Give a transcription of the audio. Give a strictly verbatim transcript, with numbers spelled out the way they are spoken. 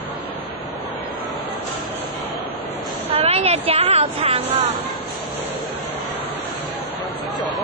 爸爸，你的脚好长哦。